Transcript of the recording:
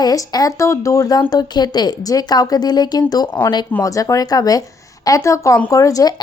পায়েস এত দুর্দান্ত খেতে যে কাউকে দিলে কিন্তু অনেক মজা করে খাবে। এত কম করে যে।